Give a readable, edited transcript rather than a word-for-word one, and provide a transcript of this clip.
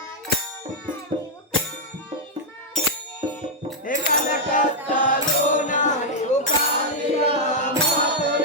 కలకత్తాలో నీవు కాళీ.